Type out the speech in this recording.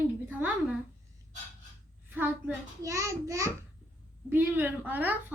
Gibi, tamam mı? Farklı. Ya da Bilmiyorum, ara.